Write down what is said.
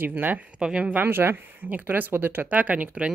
Dziwne. Powiem Wam, że niektóre słodycze tak, a niektóre